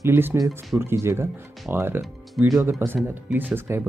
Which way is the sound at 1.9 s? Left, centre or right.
Centre.